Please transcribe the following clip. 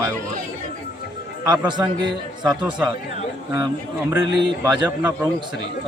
આવ્યો હતો. આ પ્રસંગે સાથોસાથ અમરેલી ભાજપના પ્રમુખ શ્રી.